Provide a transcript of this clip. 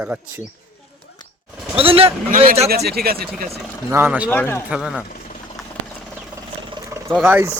দেখাচ্ছি। ঠিক আছে, ঠিক আছে, ঠিক আছে। না না, সবাই নিতে হবে না। তো গাইজ।